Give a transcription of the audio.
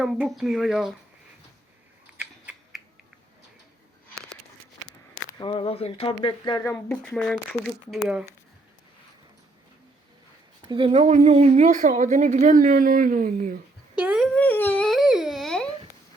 Bıkmıyor ya. Ya bakın, tabletlerden bıkmayan çocuk bu ya. Bir de ne oyunu oynuyorsa adını bilemeyen oyun oynuyor.